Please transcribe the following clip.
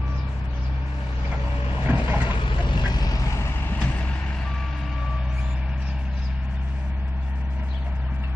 (no speech)